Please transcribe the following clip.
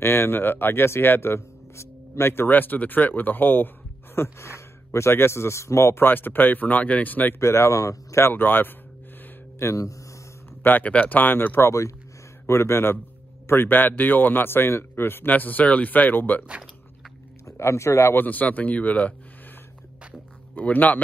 And I guess he had to make the rest of the trip with a hole, which I guess is a small price to pay for not getting snakebit out on a cattle drive. And back at that time, there probably would have been a pretty bad deal. I'm not saying it was necessarily fatal, but I'm sure that wasn't something you would not